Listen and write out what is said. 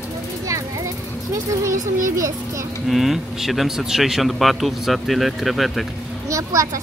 No wiedziałam, ale śmieszne, że nie są niebieskie. 760 batów za tyle krewetek. Nie opłaca.